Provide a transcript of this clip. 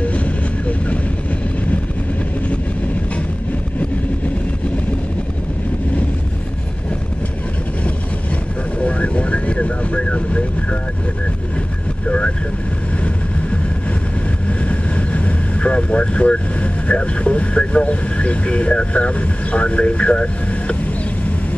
Circle Line 1A is operating on the main track in an east direction. From westward, absolute signal, CPSM, on main track.